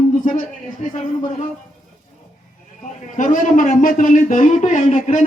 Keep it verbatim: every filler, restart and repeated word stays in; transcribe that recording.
ನಿಮ್ದು ಸರ್ವೆ ಎಷ್ಟೇ survey number ಅದು? ಸರ್ವೆ ನಂಬರ್ ಎಂಬತ್ತರಲ್ಲಿ ದಯವಿಟ್ಟು ಎರಡು ಎಕರೆ.